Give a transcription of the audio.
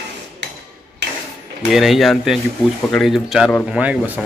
ये नहीं जानते हैं कि पूंछ पकड़ के जब 4 बार घुमाएगा बस।